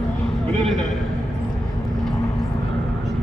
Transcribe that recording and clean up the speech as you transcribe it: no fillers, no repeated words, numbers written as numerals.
We're nearly there.